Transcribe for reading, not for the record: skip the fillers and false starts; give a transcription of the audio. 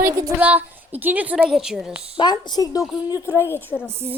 Sonraki tura, ikinci tura geçiyoruz. Ben 9. tura geçiyorum. Siz